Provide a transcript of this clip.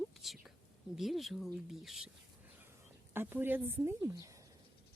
Голубчик більш голубіший. А поряд з ними.